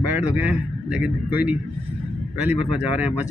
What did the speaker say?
बैठ तो गए हैं, लेकिन कोई नहीं, पहली मरतबा जा रहे हैं।